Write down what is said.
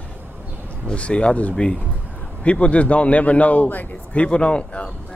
Let's see, I just be, people just don't never know. Like, people don't.